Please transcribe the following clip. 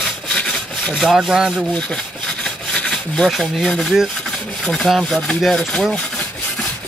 A die grinder with a brush on the end of it. Sometimes I do that as well.